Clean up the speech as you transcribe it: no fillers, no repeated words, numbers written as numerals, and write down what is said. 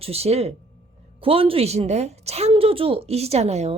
주실 구원주이신데 창조주이시잖아요.